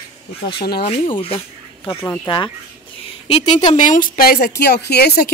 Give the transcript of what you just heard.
Eu tô achando ela miúda pra plantar. E tem também uns pés aqui, ó, que esse aqui.